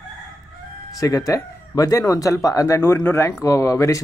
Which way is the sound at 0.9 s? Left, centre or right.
Left.